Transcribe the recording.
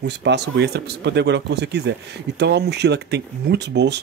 Um espaço extra para você poder guardar o que você quiser. Então é uma mochila que tem muitos bolsos.